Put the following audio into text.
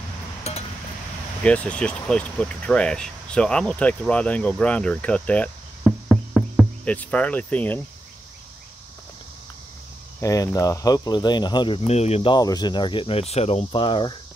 I guess it's just a place to put the trash. So I'm going to take the right angle grinder and cut that. It's fairly thin. And hopefully there ain't $100 million in there getting ready to set on fire.